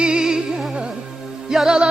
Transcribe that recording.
Yaralar.